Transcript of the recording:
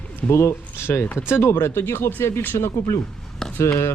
Було ще. Це добре, тоді, хлопці, я більше накуплю. Це.